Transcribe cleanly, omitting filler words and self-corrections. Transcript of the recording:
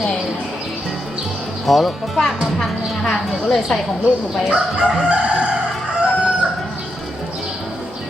พอแล้ว เขาฝากมา1,000อะค่ะ หนูก็เลยใส่ของลูกหนูไป